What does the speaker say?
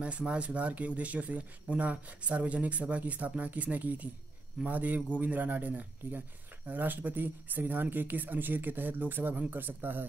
में समाज सुधार के उद्देश्यों से पुनः सार्वजनिक सभा की स्थापना किसने की थी? महादेव गोविंद रानाडे ने। ठीक है। राष्ट्रपति संविधान के किस अनुच्छेद के तहत लोकसभा भंग कर सकता है?